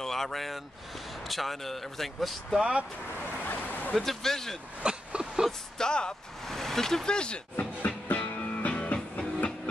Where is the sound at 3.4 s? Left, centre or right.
Left.